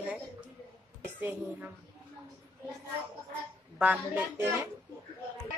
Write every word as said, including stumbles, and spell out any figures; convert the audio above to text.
है। ऐसे ही हम बांध लेते हैं।